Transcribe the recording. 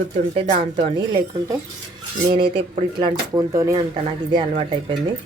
ఉంటే దాంతో, లేకుంటే నేనైతే ఎప్పుడు ఇట్లాంటి స్పూన్తోనే అంటా, నాకు ఇదే అలవాటు అయిపోయింది.